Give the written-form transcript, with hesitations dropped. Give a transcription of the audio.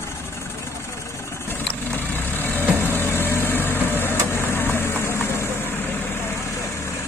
(no speech)